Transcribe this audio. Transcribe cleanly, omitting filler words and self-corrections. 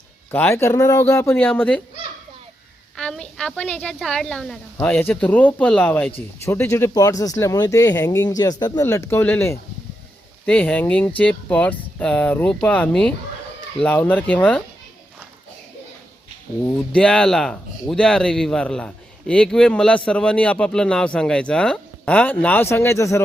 काय करणार आहोत ग आपण यामध्ये? आपण याच्यात झाड लावणार आहोत. हा, याच्यात रोप लावायची. छोटे छोटे पॉट्स असल्यामुळे ते हँगिंगचे असतात ना लटकवलेले, ते हँगिंगचे पॉट्स, रोपं आम्ही लावणार केव्हा? उद्याला, उद्या रविवारला. एक वेळ मला सर्वांनी आपापलं नाव सांगायचं. हा, नाव सांगायचं सर्व.